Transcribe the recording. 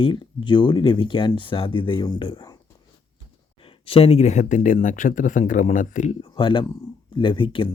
ജോലി ലഭിക്കാൻ സാധ്യതയുണ്ട്. ശനിഗ്രഹത്തിന്റെ നക്ഷത്ര സംക്രമണത്തിൽ ഫലം ലഭിക്കുന്നു.